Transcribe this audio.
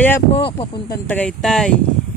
Kaya po, papuntang Tagaytay.